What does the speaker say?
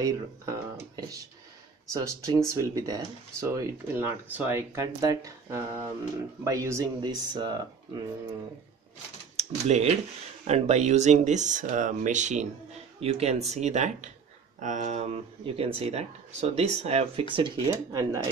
Wire mesh, so strings will be there, so it will not. So I cut that by using this blade and by using this machine. You can see that. So this I have fixed here, and I